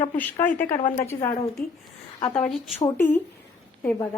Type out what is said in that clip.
पुष्कळ इथे करवंदाची झाडं होती. आता माझी छोटी, हे बघा.